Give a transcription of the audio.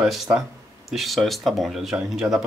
Essa, tá? Deixa só essa, tá bom. A gente já dá pra